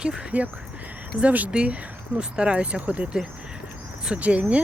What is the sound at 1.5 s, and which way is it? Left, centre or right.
Speech, right.